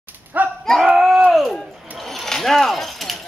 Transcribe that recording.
Up. Go! Now!